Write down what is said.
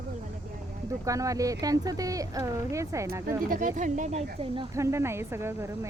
दुकानवाले त्यांचं ते हेच आहे ना गं, पण तिथं काय थंड नाहीच आहे ना. थंड नाही, सगळं गरम आहे.